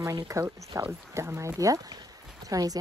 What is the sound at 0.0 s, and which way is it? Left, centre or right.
Speech, centre.